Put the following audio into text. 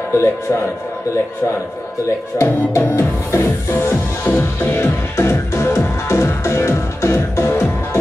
Electronic, electronic, electronic.